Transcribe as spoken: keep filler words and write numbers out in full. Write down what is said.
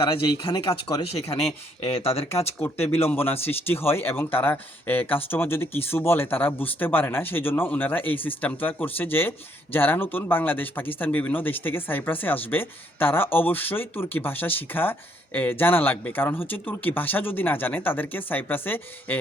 তারা যেইখানে কাজ করে সেখানে তাদের কাজ করতে বিড়ম্বনা সৃষ্টি হয় এবং তারা কাস্টমার যদি কিছু বলে তারা বুঝতে পারে না। সেই জন্য ওনারা এই সিস্টেমটা করছে যে যারা নতুন বাংলাদেশ, পাকিস্তান বিভিন্ন দেশ থেকে সাইপ্রাসে আসবে তারা অবশ্যই তুর্কি ভাষা শিখা জানা লাগবে। কারণ হচ্ছে তুর্কি ভাষা যদি না জানে তাদেরকে সাইপ্রাসে।